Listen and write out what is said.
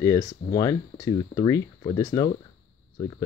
Is 1, 2, 3 for this node. So we can put